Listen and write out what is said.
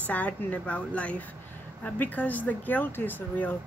Saddened about life, because the guilt is a real.